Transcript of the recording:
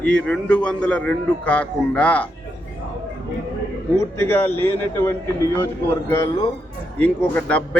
ఈ 202 కాకుండా పూర్తిగా లేనటువంటి నియోజకవర్గాల్లో ఇంకొక 70.